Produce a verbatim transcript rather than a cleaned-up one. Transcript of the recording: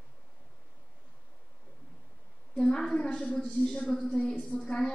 Tematem naszego dzisiejszego tutaj spotkania